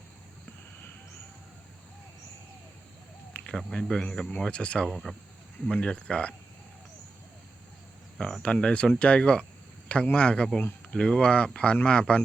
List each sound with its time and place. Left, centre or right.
3.3 s cricket: centre
3.7 s speech: centre
4.9 s speech: centre
5.6 s speech: centre
8.4 s speech: centre